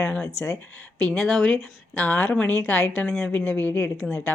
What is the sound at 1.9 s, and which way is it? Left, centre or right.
Speech, left.